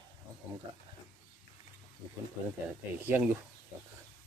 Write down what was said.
ของผมก็ อยู่เพิ่นๆแต่ใกล้เคียงอยู่